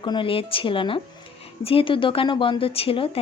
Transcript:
কোনো লেজ ছিল না, যেহেতু দোকানও বন্ধ ছিল। তাই।